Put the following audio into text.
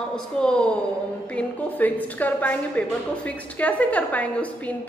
उसको पिन को फिक्स्ड कर पाएंगे, पेपर को फिक्स्ड कैसे कर पाएंगे उस पिन।